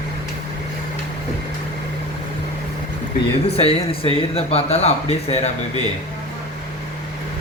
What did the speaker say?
இப்போ எது செய்யறத பார்த்தாலும் அப்படியே செய்கிறா பேபி.